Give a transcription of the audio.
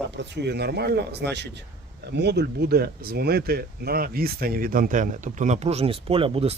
Працює нормально, значить, модуль буде дзвонити на відстані від антени, тобто напруженість поля буде.